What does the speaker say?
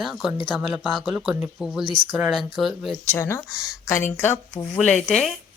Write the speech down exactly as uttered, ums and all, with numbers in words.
కొన్ని తమలపాకులు, కొన్ని పువ్వులు తీసుకురావడానికి వచ్చాను. కానీ ఇంకా పువ్వులైతే.